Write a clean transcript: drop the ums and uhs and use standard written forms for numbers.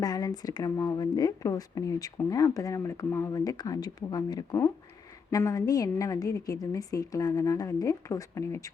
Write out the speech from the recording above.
Balance இருக்கிற மாவு வந்து க்ளோஸ் பண்ணி வச்சுக்கோங்க. அப்போ தான் நம்மளுக்கு மாவு வந்து காஞ்சி போகாமல் இருக்கும். நம்ம வந்து எண்ணெய் வந்து இதுக்கு எதுவுமே சேர்க்கல, அதனால் வந்து க்ளோஸ் பண்ணி வச்சுக்கோங்க.